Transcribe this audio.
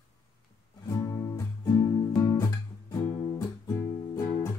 (no speech)